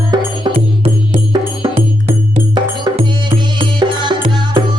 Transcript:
झूठे।